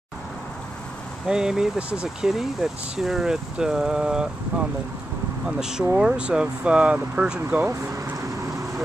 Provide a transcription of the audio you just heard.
Hey Amy, this is a kitty that's here at on the shores of the Persian Gulf.